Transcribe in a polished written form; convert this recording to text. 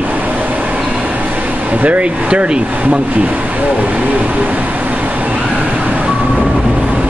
A very dirty monkey. Oh, really?